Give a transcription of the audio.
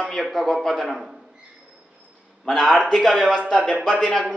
యొక్క గొప్పతనము. మన ఆర్థిక వ్యవస్థ దెబ్బతినకుండా.